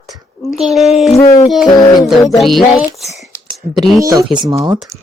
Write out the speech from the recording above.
Kill with the breath of his mouth.